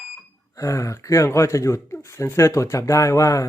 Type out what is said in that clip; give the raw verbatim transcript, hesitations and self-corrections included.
อ่าเครื่องก็จะหยุดเซ็นเซอร์ตรวจจับได้ว่า